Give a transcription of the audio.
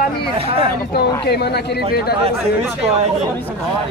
Eles estão queimando aquele verdadeiro verde.